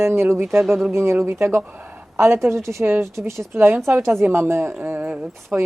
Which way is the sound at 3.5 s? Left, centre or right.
Right.